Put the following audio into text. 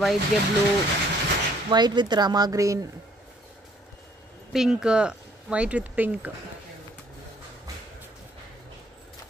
ವೈಟ್ಗೆ blue, white with Rama green, pink, white with pink.